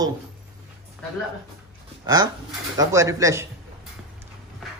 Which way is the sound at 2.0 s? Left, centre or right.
Centre.